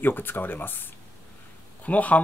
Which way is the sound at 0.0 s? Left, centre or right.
Left.